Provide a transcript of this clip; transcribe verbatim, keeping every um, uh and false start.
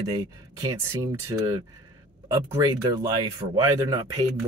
They can't seem to upgrade their life or why they're not paid more.